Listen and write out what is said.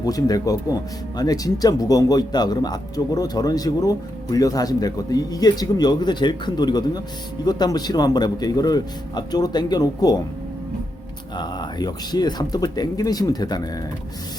보시면 될 것 같고, 만약 진짜 무거운 거 있다 그러면 앞쪽으로 저런 식으로 굴려서 하시면 될 것 같아요. 이게 지금 여기서 제일 큰 돌이거든요. 이것도 한번 실험 한번 해볼게요. 이거를 앞쪽으로 당겨 놓고, 아, 역시 삼톱을 당기는 힘은 대단해.